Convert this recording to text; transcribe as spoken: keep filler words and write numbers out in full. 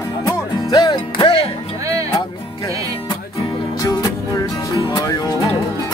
둘, 셋, 넷. 함께 춤을 추어요.